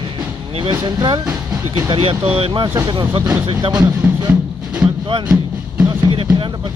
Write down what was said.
Nivel central y que estaría todo en marcha, pero nosotros necesitamos la solución cuanto antes, no seguir esperando.